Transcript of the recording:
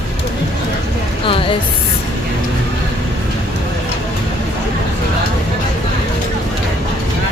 S.